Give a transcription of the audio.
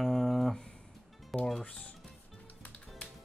Horse.